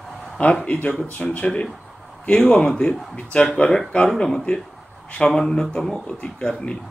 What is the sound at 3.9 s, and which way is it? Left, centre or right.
Speech, left.